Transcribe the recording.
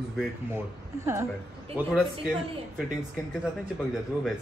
Weight more. वो थोड़ा skin fitting skin के साथ नहीं चिपक जाती वो वैसे।